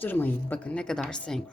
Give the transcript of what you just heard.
Bakın ne kadar senkron.